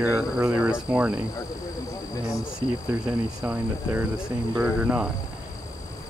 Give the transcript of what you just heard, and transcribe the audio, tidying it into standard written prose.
Earlier this morning and see if there's any sign that they're the same bird or not.